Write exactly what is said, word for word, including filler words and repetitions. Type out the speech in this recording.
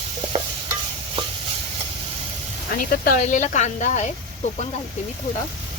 आणि इथं तळलेला कांदा आहे, तो पण घालते मी थोडा.